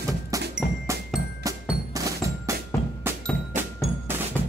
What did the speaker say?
(no speech)